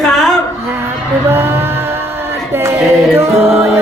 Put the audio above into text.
ครับ Happy birthday to.